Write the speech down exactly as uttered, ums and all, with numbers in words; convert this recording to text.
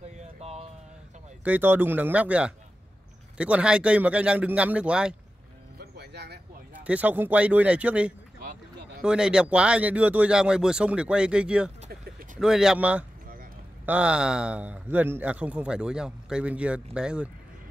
Cây to đùng đằng mép kìa. Thế còn hai cây mà các anh đang đứng ngắm đấy của ai? Vẫn của anh Giang đấy. Thế sao không quay đôi này trước đi? Đôi này đẹp quá, anh đưa tôi ra ngoài bờ sông để quay cây kia. Đôi này đẹp mà. À gần à không không phải đối nhau, cây bên kia bé hơn.